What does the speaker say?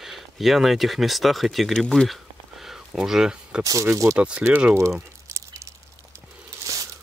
Я на этих местах эти грибы уже который год отслеживаю.